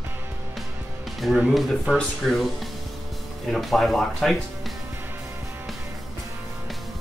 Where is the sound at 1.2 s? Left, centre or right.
Centre.